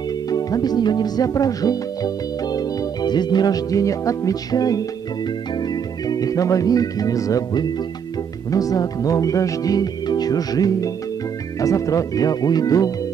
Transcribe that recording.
Нам без нее нельзя прожить. Здесь дни рождения отмечают, их нам вовеки не забыть. Но за окном дожди чужие, а завтра я уйду.